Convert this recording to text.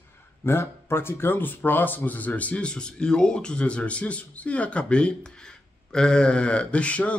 né, praticando os próximos exercícios e outros exercícios, e acabei deixando.